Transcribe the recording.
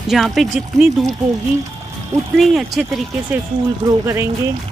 जहाँ पे जितनी धूप होगी उतने ही अच्छे तरीके से फूल ग्रो करेंगे।